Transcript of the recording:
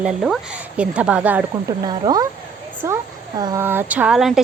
పిల్లలు ఎంత బాగా ఆడుకుంటున్నారో. సో చాలా అంటే.